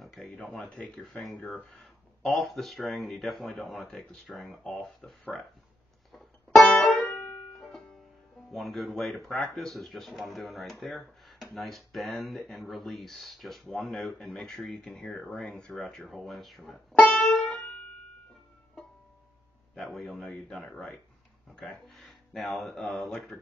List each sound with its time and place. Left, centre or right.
0.0 s speech: centre
7.0 s music: centre
8.5 s speech: centre
16.9 s music: centre
20.0 s speech: centre